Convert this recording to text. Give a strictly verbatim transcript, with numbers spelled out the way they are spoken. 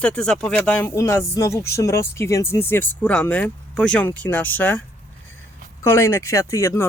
Niestety zapowiadają u nas znowu przymrozki, więc nic nie wskuramy. Poziomki nasze. Kolejne kwiaty jedno.